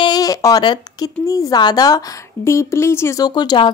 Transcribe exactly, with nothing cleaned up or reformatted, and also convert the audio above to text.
ये औरत कितनी ज़्यादा डीपली चीज़ों को जा।